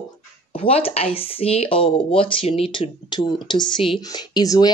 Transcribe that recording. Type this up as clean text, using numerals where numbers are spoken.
What I see, or what you need to see, is where